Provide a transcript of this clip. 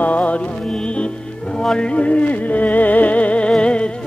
달래.